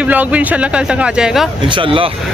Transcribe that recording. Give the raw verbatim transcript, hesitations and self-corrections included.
Vlog भी इंशाल्लाह कल तक आ जाएगा। इंशाल्लाह।